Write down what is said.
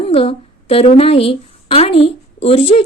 रंग तरुणाई आणि ऊर्जेचे.